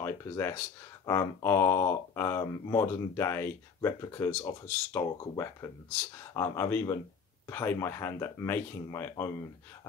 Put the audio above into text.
I possess are modern day replicas of historical weapons. I've even played my hand at making my own